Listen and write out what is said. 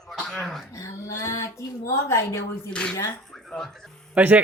আল্লাহ, কি মগ আইডা হইছে বুঝা। হয়েছে।